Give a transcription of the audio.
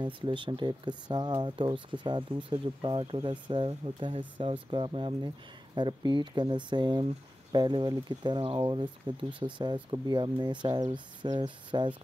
Insulation tape के साथ। और उसके साथ दूसरा जो पार्ट होता है हिस्सा, उसको आपने रिपीट करना सेम पहले वाले की तरह। और इसके दूसरे साइज़ को भी आपने साइज़।